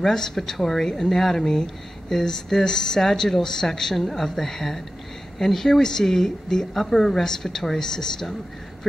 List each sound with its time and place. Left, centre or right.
0.0 s a woman's voice: centre